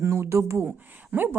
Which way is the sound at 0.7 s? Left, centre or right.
Right.